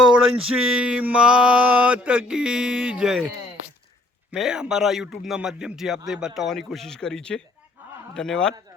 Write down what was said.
ઓળંશી માત કી જય. મેં અમારા યુટ્યુબના માધ્યમથી આપને બતાવવાની કોશિશ કરી છે. ધન્યવાદ.